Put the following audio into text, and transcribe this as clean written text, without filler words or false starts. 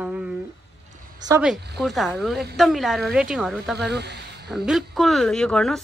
सबै कुर्ताहरू एकदम मिलाएर रेटिङहरू तपाईँहरू बिल्कुल यो गर्नुहोस्।